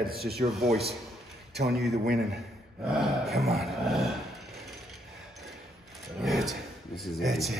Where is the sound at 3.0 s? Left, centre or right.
Centre.